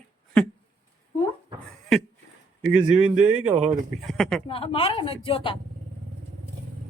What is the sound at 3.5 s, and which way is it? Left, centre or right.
Speech, right.